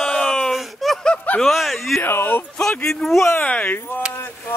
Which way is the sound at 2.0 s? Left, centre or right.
Left.